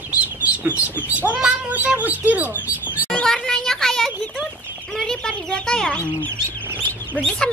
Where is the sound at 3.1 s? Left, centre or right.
Centre.